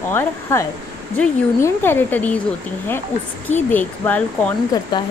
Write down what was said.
और हर। जो union territories होती हैं उसकी देखभाल कौन करता है?